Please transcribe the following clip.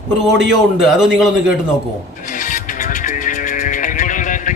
ഒരു ഓഡിയോ ഉണ്ട്, അത് നിങ്ങളൊന്ന് കേട്ട് നോക്കൂ.